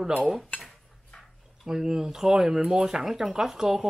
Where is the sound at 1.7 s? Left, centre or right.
Centre.